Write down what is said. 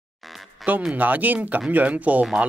咁唔牙煙咁樣過馬。